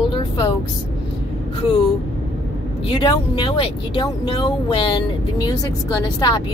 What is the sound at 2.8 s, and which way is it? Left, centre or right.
Speech, centre.